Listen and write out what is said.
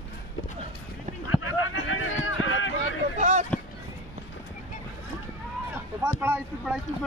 Fast बढ़ा, speed बढ़ा, speed.